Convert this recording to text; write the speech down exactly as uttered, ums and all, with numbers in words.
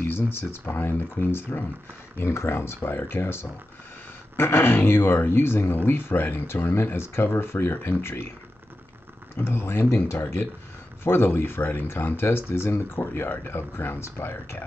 Season sits behind the Queen's throne in Crownspire Castle. You are using the Leaf Riding Tournament as cover for your entry. The landing target for the Leaf Riding Contest is in the courtyard of Crownspire Castle.